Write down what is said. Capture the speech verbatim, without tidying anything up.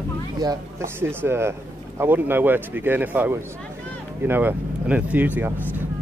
Yeah, this is, uh, I wouldn't know where to begin if I was, you know, a, an enthusiast.